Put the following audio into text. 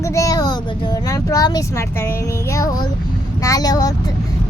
ಹೋಗುದು. ನಾನು ಪ್ರಾಮಿಸ್ ಮಾಡ್ತೇನೆ ನಿನಗೆ, ಹೋಗಿ ನಾಳೆ ಹೋಗ್ತ.